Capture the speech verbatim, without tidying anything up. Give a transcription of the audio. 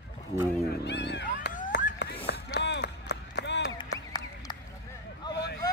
Ooh.